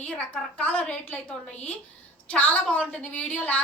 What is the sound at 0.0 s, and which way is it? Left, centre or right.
A woman's voice, left.